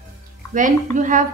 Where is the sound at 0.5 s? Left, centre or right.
Right.